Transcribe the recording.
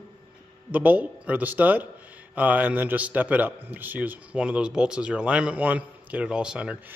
the bolt or the stud, and then just step it up. Just use one of those bolts as your alignment one, get it all centered.